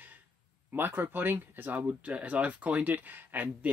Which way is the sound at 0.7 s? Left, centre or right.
Right.